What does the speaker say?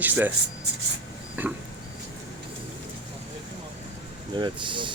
İşte. Evet.